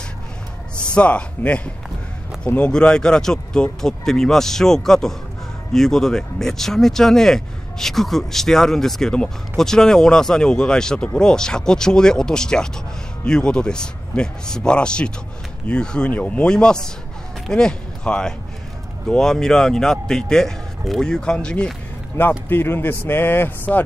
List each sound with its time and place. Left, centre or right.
0.9 s a man's voice: centre
22.5 s a man's voice: left